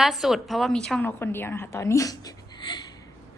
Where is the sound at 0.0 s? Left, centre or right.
Centre.